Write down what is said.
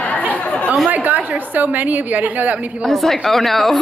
Oh my gosh, there's so many of you. I didn't know that many people were I was like, oh no.